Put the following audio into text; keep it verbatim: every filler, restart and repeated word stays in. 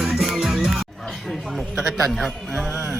หมกจักรจั่นครับอ่า